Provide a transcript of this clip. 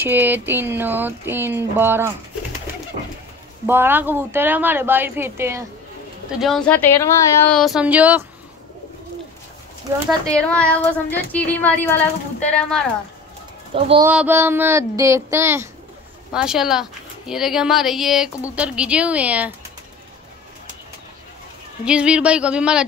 6 3 9 3 12, 12 कबूतर है हमारे बाहर फिरते हैं। तो जो सा 13वां आया वो समझो, जो सा 13वां आया वो समझो चीड़ी मारी वाला कबूतर है हमारा। तो वो अब हम देखते हैं। माशाल्लाह ये देखें हमारे ये कबूतर गिजे हुए हैं। जिस वीर भाई को भी हमारा।